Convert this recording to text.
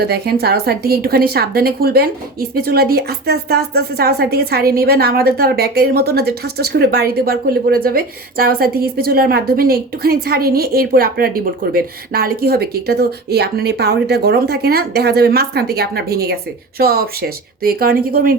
দেখেন চারো সাইড থেকে একটুখানি সাবধানে খুলবেন, স্পেচুলা দিয়ে আস্তে আস্তে আস্তে আস্তে চারো সাইড থেকে ছাড়িয়ে নেবেন। আমাদের তো আর বেকারির মতো না যে ঠাস ঠাস করে বাড়িতে বার খুলে পড়ে যাবে। চারো সাইড থেকে স্পেচুলার মাধ্যমে নিয়ে একটুখানি ছাড়িয়ে নিয়ে এরপর আপনারা ডিমোল্ড করবেন। নাহলে কি হবে, কেকটা তো এই আপনার এই পাউরুটিটা গরম থাকে না, দেখা যাবে মাঝখান থেকে আপনার ভেঙে গেছে, সব শেষ। তো এই কারণে কী করবেন,